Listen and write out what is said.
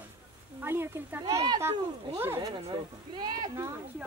A linha que ele tá aqui. Tá com cura? É chilena, não é? Não. Aqui, ó.